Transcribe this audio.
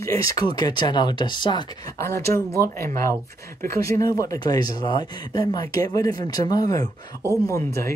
This could get Ten Hag the sack, and I don't want him out, because you know what the Glazers are like. They might get rid of him tomorrow or Monday.